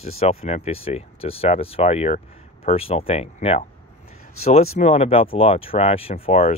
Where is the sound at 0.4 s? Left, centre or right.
Left.